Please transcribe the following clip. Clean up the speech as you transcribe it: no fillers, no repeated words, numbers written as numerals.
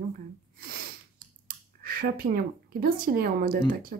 Quand même. Chapignon, qui est bien stylé en mode attaque là.